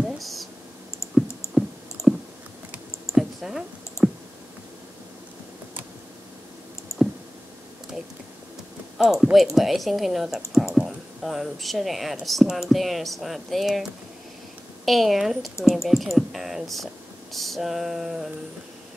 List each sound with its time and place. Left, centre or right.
0.0 s a sound: centre
1.6 s clicking: centre
2.0 s clicking: left
3.1 s a sound: centre
7.0 s clicking: centre
8.9 s speech: centre
14.9 s speech: centre